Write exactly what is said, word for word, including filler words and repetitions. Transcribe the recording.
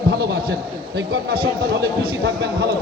ভালোবাসেন, তাই কন্যা সন্তান হলে খুশি থাকবেন, ভালো।